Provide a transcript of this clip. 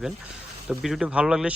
তো ভিডিওটি ভালো লাগলে।